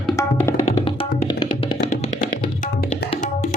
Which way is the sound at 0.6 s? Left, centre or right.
Left.